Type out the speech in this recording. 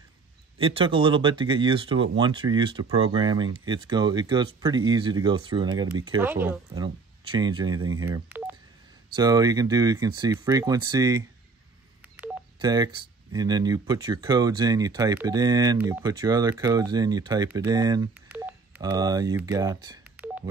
It took a little bit to get used to it. Once you're used to programming, it goes pretty easy to go through, and I got to be careful I don't change anything here. So you can see frequency, text, and then you put your codes in, you type it in, you put your other codes in, you type it in. You've got,